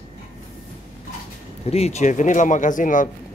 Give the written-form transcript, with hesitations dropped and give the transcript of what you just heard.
Rici, ai venit la magazin la